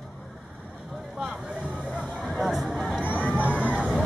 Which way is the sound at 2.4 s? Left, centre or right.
Centre.